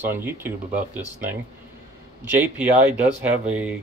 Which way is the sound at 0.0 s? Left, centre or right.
Centre.